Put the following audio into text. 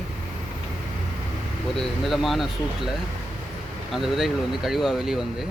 ஒரு மிதமான சூட்டில் அந்த விதைகள் வந்து கழிவாக வெளியே வந்து.